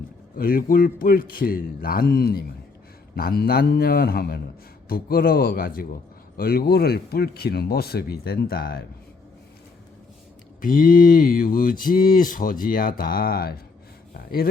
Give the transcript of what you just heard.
얼굴 뿔킬 난, 난난년 하면은 부끄러워 가지고 얼굴을 붉히는 모습이 된다. 비유지소지하다.